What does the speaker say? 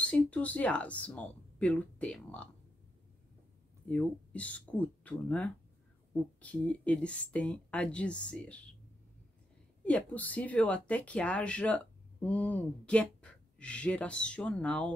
Se entusiasmam pelo tema. Eu escuto, né, o que eles têm a dizer. E é possível até que haja um gap geracional.